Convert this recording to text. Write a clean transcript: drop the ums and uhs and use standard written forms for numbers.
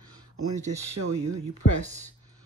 I want to just show you. You press.